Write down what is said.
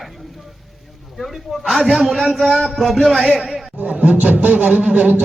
आज ह्या मुलांचा प्रॉब्लेम आहे. मी चप्पल घालून.